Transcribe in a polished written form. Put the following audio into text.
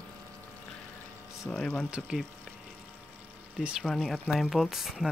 So I want to keep this running at 9 volts, not